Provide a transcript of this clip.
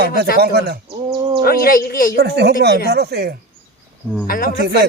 เจ้าของเพิ่นน่ะ โอ้ เราอยู่ได้อยู่เรื่อยอยู่ เพิ่นซื้อ 600 ตัวเราซื้อ อันเรา ถือเลข